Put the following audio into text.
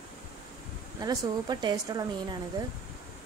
നല്ല സൂപ്പർ ടേസ്റ്റുള്ള മീനാണിത്.